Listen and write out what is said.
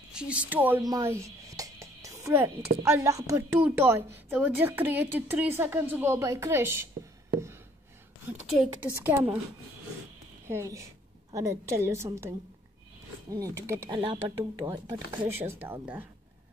She stole my friend Alappa 2 toy that was just created 3 seconds ago by Krish. Take this camera. Hey, I need to tell you something. We need to get Alappa 2 toy, but Krish is down there.